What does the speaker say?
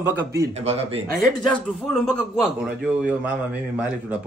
Mpaka pin. Mpaka pin. I had just to follow mpaka kwako. Unajua huyo mama mimi mahali tunapo.